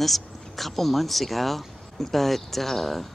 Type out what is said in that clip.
This a couple months ago, but